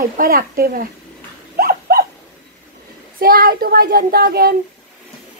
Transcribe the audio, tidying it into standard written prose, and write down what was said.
Hyper active है। Say hi to my Janata again.